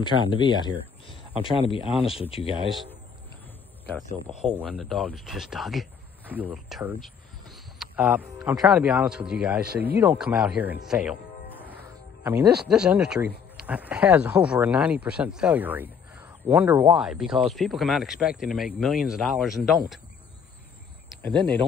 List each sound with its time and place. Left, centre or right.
0.0 s speech: centre
2.7 s speech: centre
4.4 s speech: centre